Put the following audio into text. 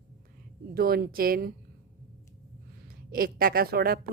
2 chain, एक टाका सोडा.